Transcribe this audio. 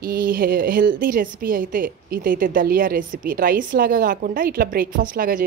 ఈ healthy recipe అయితే ఇదైతే దలియా రెసిపీ. రైస్ లాగా కాకుండా ఇట్లా బ్రేక్ఫాస్ట్ లాగా.